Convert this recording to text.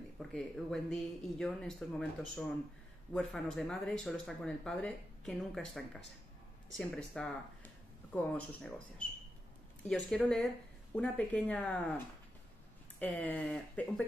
Porque Wendy y John en estos momentos son huérfanos de madre y solo están con el padre, que nunca está en casa. Siempre está con sus negocios. Y os quiero leer un pequeño